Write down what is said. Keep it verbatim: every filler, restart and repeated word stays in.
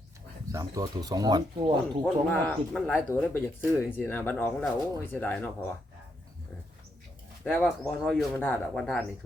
สามตัวถูกสองงวด สามตัวถูกสอง คนมา งวดติด มันหลายตัวเลยไปอยากซื้อจังซี่นะบันออกมาแล้วโอ้ยเสียดายเนาะเพราะว่าเออแต่ว่าบ่เท่าอยู่มันธาตุดอกวันธาตุนี่